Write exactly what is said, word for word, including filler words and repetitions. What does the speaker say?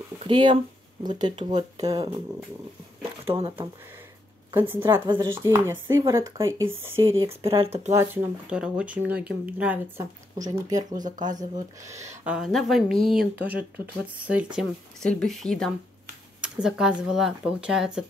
Крем, вот эту вот, кто она там, концентрат возрождения сывороткой из серии Эксперальта Platinum, которая очень многим нравится, уже не первую заказывают. Новамин тоже тут вот с этим, с эльбефидом заказывала, получается.